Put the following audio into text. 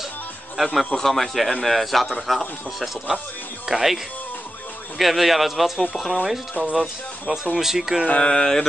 Heb ik mijn programmaatje en zaterdagavond van 6 tot 8. Kijk. Oké, ja, wat voor programma is het? Wat voor muziek kunnen... De